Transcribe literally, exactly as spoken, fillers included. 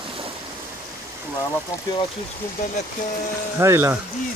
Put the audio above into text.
والله la température تكون بالك هايلة.